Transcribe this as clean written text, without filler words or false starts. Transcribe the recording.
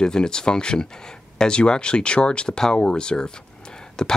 In its function. As you actually charge the power reserve, the